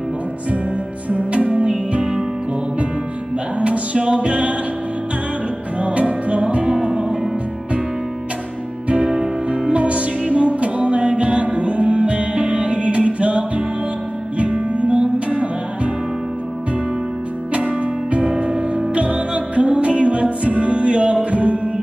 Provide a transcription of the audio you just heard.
を包み込む場所があること。もしもこれが運命というのなら、この恋は強く。